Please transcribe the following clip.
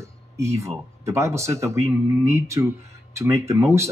evil. The Bible said that we need to make the most